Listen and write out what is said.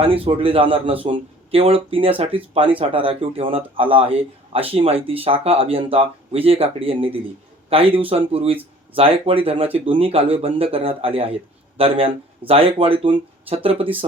पाणी सोडले जाणार नसून केवळ पिण्यासाठीच पाणीसाठा राखीव ठेवण्यात आला आहे, अशी माहिती शाखा अभियंता विजय काकडी यांनी दिली. काही दिवसांपूर्वीच जायकवाडी धरणाचे दोन्ही कालवे बंद करण्यात आले आहेत. दरम्यान जायकवाडीतून छत्रपती.